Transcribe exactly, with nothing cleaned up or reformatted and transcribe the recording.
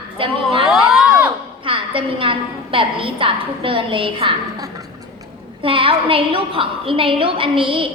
จะมีงานแบบนี้ค่ะ จะมีงานแบบนี้จัดทุกเดือนเลยค่ะ แล้วในรูปของในรูปอันนี้